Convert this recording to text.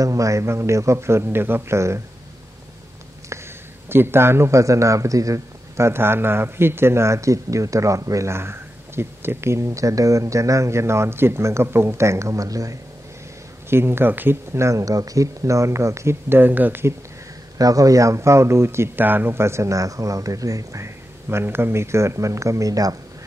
ใหม่บ้างเดี๋ยวก็เพลินเดี๋ยวก็เผลอ จิตตานุปัสสนาปฏิปทานาพิจารณาจิตอยู่ตลอดเวลาจิตจะกินจะเดินจะนั่งจะนอนจิตมันก็ปรุงแต่งเข้ามาเรื่อย กินก็คิดนั่งก็คิดนอนก็คิดเดินก็คิด เราก็พยายามเฝ้าดูจิตตานุปัสสนาของเราเรื่อยๆไปมันก็มีเกิดมันก็มีดับ